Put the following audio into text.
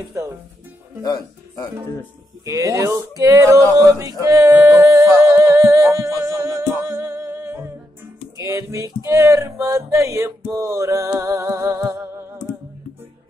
Então. Quer eu quero ou não me quer. Vamos fazer um negócio. Quem me quer, mandei embora.